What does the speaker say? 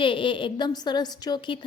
એ એકદમ સરસ ચોખ્ખી.